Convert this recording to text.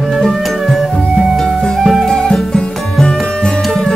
(no speech)